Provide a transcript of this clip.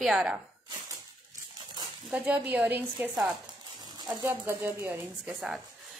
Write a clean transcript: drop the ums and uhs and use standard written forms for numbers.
प्यारा, गजब इयररिंग्स के साथ, अजब गजब इयररिंग्स के साथ।